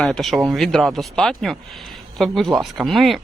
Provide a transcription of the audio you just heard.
Знаєте, що вам відра достатньо, то, будь ласка, ми.